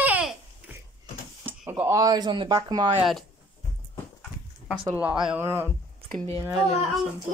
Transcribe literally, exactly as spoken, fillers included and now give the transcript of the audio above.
I've got eyes on the back of my head. That's a lie, or I'm fucking being an alien or something.